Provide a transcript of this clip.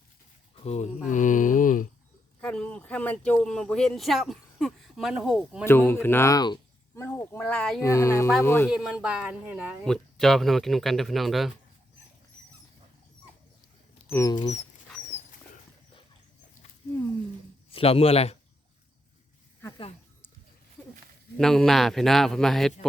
พู้น คันมันจูมมันบ่เห็นซ้ำ มันหก มัน จูมพี่น้อง มันหก มันหลายอยู่หั่นน่ะ ป้าบ่เห็นมันบานหั่นน่ะ หมู่จอพี่น้องมากินนำกันเด้อพี่น้องเด้อ เราเมืออะไร หักกัน น้องหน้าพี่น้องเพิ่นมาเฮ็ด